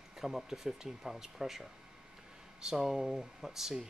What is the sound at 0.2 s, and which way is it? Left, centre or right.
Speech, centre.